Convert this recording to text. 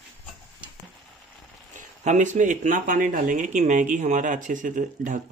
हम इसमें इतना पानी डालेंगे कि मैगी हमारा अच्छे से ढक।